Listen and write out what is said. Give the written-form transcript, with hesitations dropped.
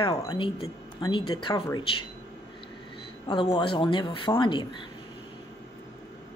I need the coverage. Otherwise I'll never find him.